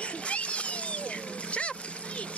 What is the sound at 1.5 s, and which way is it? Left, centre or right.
Vehicle, left.